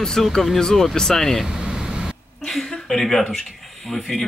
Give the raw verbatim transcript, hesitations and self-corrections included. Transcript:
Ссылка внизу в описании. Ребятушки, в эфире.